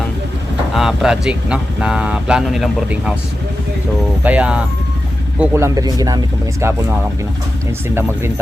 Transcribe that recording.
Project, no, na plano nilang boarding house. So kaya Coco lumber yung ginamit kong pang scaffold, mga kamukil, no? Instead na magrenta.